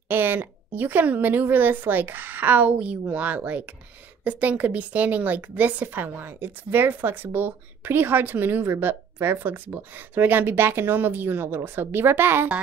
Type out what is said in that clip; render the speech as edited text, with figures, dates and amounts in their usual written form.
And you can maneuver this like how you want. Like this thing could be standing like this if I want. It's very flexible, pretty hard to maneuver, but very flexible. So we're going to be back in normal view in a little, so be right back.